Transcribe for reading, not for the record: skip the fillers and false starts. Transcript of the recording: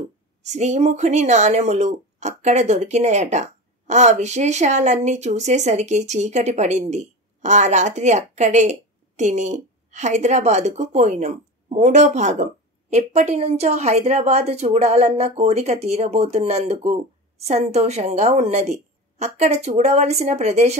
శ్రీముఖుని నాణెములు అక్కడ దొరికినాయట. ఆ విశేషాలన్నీ చూసేసరికి చీకటి పడింది. ఆ రాత్రి అక్కడే తిని హైదరాబాదుకు పోయినాం. మూడో భాగం. ఎప్పటి నుంచో హైదరాబాదు చూడాలన్న కోరిక తీరబోతున్నందుకు సంతోషంగా ఉన్నది. అక్కడ చూడవలసిన ప్రదేశాలు.